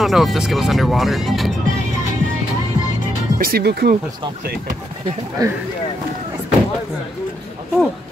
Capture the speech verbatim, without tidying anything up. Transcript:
Don't know if this goes underwater. Merci beaucoup. Oh.